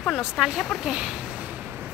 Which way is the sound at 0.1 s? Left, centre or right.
Centre.